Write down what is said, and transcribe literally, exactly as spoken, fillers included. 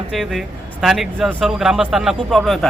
आमच्या इथे स्थानिक ज- सर्व ग्रामस्थांना खूप प्रॉब्लेम येतात.